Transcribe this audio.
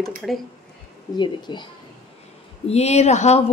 तो पड़े। ये देखिए, ये रहा वो।